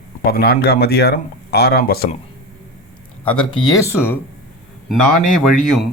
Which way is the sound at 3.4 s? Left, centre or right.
Centre.